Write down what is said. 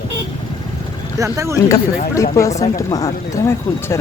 ఇంకా 50% మాత్రమే కూల్చారు.